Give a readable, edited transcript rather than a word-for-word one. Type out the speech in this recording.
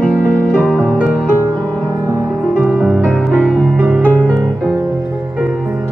(no speech)